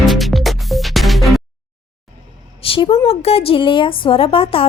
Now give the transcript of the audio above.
ಶಿವಮೊಗ್ಗ ಜಿಲ್ಲೆಯ ಸೊರಬ.